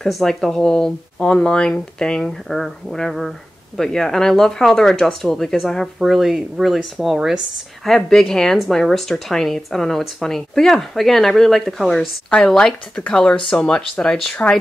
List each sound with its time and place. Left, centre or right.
0.1 s a woman's voice: centre
12.5 s speech: centre